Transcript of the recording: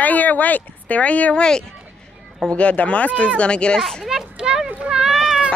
Right here, wait. Stay right here and wait. Or we go. The monster's gonna get us. Let's go to car.